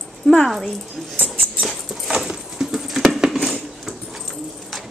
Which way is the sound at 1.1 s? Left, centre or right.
Right.